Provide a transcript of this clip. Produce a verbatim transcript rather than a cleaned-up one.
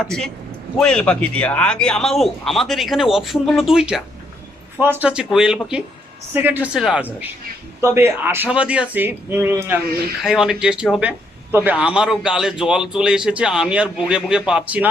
আছে কোয়েল পাখি দিয়ে। আগে আমার ও আমাদের এখানে অপশন বললো দুইটা, ফার্স্ট হচ্ছে কোয়েল পাখি, সেকেন্ড হচ্ছে রাজহাঁস। তবে আশাবাদী আছি উম, খাই অনেক টেস্টি হবে। তবে আমারও গালে জল চলে এসেছে, আমি আর বগে বগে পাচ্ছি না।